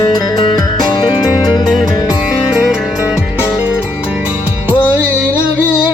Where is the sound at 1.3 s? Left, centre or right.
Left.